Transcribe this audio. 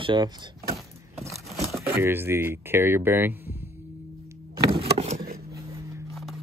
Shaft. Here's the carrier bearing.